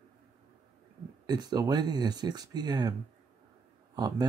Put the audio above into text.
It's the wedding at 6 p.m. On.